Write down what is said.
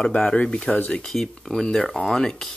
Battery because when they're on, it